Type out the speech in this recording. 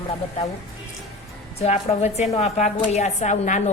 હમણાં બતાવું. જો આપણો વચ્ચેનો આ ભાગ હોય, આ સાવ નાનો.